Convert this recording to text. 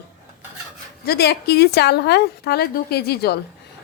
যদি 1 কেজি চাল হয় তাহলে 2 কেজি জল।